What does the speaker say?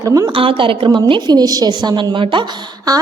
ఆ కార్యక్రమంని ఫినిష్ చేసామన్నమాట. ఆ.